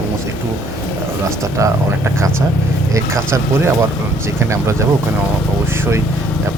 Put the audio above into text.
একটু রাস্তাটা অনেকটা কাঁচা। এই কাঁচার পরে আবার যেখানে আমরা যাব ওখানে অবশ্যই।